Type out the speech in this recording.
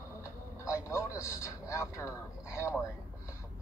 I noticed after hammering